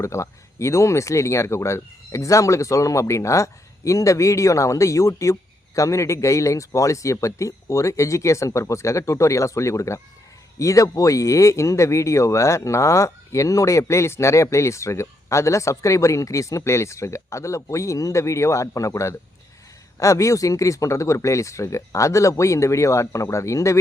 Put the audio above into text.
கொடுக்கலாம். இதுவும் மிஸ்லீடிங்காக இருக்கக்கூடாது. எக்ஸாம்பிளுக்கு சொல்லணும் அப்படின்னா, இந்த வீடியோ நான் வந்து YouTube community guidelines பாலிசியை பற்றி ஒரு எஜுகேஷன் பர்பஸ்க்காக டுட்டோரியலாக சொல்லி கொடுக்குறேன். இதை போய் இந்த வீடியோவை நான் என்னுடைய பிளேலிஸ்ட், நிறைய பிளேலிஸ்ட் இருக்குது, அதில் சப்ஸ்கிரைபர் இன்க்ரீஸ்னு பிளேலிஸ்ட் இருக்குது, அதில் போய் இந்த வீடியோவை ஆட் பண்ணக்கூடாது. வியூஸ் இன்க்ரீஸ் பண்ணுறதுக்கு ஒரு பிளேலிஸ்ட் இருக்குது, அதில் போய் இந்த வீடியோவை ஆட் பண்ணக்கூடாது. இந்த.